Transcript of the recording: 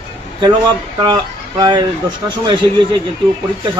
কেন বা তারা প্রায় 10টার সময় এসে গিয়েছে, যেহেতু পরীক্ষা।